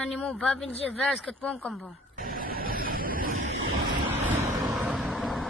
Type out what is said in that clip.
Nimu babin gjithë verës këtë punë kom bo.